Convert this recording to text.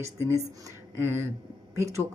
Geçtiniz. Pek çok.